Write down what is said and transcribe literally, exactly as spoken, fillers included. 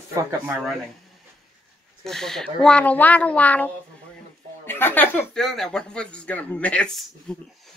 Fuck up my running. Waddle, waddle, waddle. I have a feeling that one of us is gonna miss.